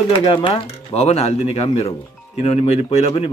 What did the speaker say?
जग्गामा भवन हालिदिने काम मेरो हो, किनभने मैले पहिला पनि।